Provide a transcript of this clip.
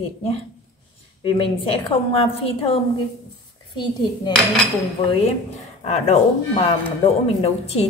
Thịt nhé. Vì mình sẽ không phi thơm cái phi thịt này lên cùng với đỗ, mà đỗ mình nấu chín.